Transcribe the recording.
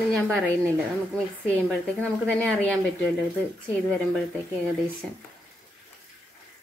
ഞാൻ പറയുന്നില്ല, നമുക്ക് മിക്സ് ചെയ്യുമ്പോഴത്തേക്ക് നമുക്ക് തന്നെ അറിയാൻ പറ്റുമല്ലോ ഇത് ചെയ്ത് വരുമ്പോഴത്തേക്ക് ഏകദേശം.